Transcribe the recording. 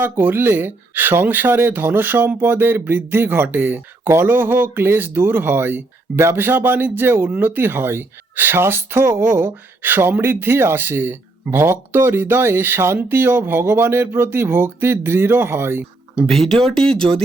করলে সংসারে ধনসম্পদের বৃদ্ধি ঘটে, কলহ ক্লেশ দূর হয়, ব্যবসা বাণিজ্যে উন্নতি হয়, স্বাস্থ্য ও সমৃদ্ধি আসে, ভক্ত হৃদয়ে শান্তি ও ভগবানের প্রতি ভক্তি দৃঢ় হয়। ভিডিওটি যদি